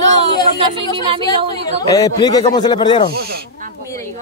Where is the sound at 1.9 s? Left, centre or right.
Centre.